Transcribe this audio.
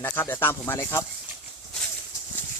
นะครับ เดี๋ยวตามผมมาเลยครับ